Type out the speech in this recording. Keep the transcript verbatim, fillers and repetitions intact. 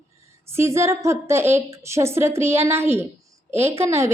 Caesar फक्त एक शस्त्रक्रिया नाही, एक नवे.